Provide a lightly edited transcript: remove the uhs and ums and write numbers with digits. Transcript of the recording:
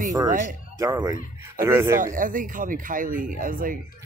First, what? Darling. I think he called me Kylie. I was like...